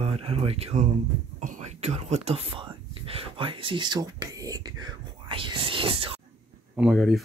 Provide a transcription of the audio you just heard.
God, how do I kill him? Oh my god, what the fuck? Why is he so big? Why is he so... Oh my god, he